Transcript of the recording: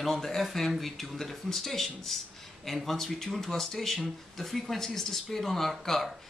And on the FM, we tune the different stations. And once we tune to our station, the frequency is displayed on our car.